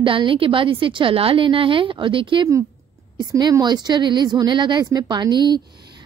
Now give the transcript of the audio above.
डालने के बाद इसे चला लेना है और देखिए इसमें मॉइस्चर रिलीज होने लगा है, इसमें पानी।